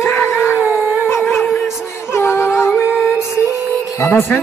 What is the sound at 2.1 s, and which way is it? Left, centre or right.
Music, left.